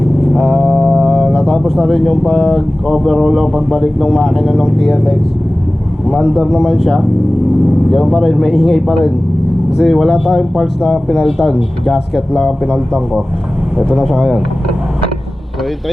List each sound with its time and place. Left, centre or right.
0.2 s vehicle: centre
0.8 s organ: right
1.0 s a sound: centre
1.6 s speech: centre
6.4 s speech: right
6.7 s speech: centre
8.1 s speech: centre
13.7 s speech: centre